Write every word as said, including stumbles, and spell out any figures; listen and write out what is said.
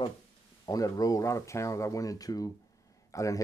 Of, on that road, a lot of towns I went into, I didn't have.